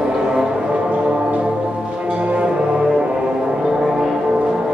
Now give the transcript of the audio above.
(no speech)